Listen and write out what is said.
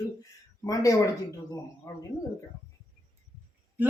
மண்டையை உடச்சிக்கிட்டு இருக்கோம் அப்படின்னு இருக்கான்.